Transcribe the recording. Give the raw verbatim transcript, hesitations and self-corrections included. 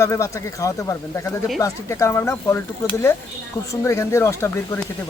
বাচ্চাকে খাওয়াতে পারবেন। দেখা যায় যে প্লাস্টিকটা কামাবে না, ফলের টুকরো দিলে খুব সুন্দর এখান দিয়ে রসটা বের করে খেতে পারবেন।